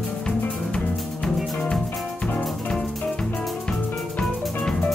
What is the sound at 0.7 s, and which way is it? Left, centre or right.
Music, centre.